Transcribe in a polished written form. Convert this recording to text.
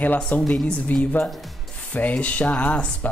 Relação deles viva, fecha aspas.